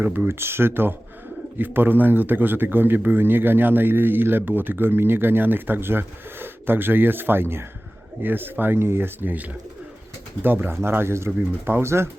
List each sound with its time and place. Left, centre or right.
0.0 s a man's voice: right